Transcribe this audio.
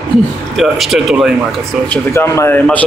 שתי תולעים רק, זאת אומרת שזה גם מה.